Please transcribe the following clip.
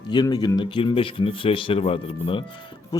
20 günlük, 25 günlük süreçleri vardır bunların. Bu